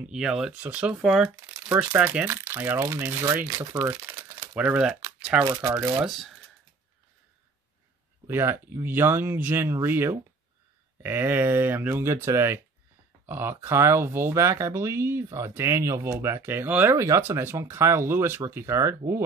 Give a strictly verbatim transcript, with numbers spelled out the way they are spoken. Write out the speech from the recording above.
Yelich. So, so far, first back in. I got all the names right, except for whatever that tower card was. We got Young Jin Ryu. Hey, I'm doing good today. Uh, Kyle Volbeck, I believe. Uh, Daniel Volbeck. Eh? Oh, there we go. That's a nice one. Kyle Lewis rookie card. Ooh,